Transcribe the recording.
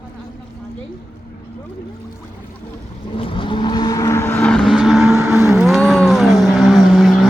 Oh.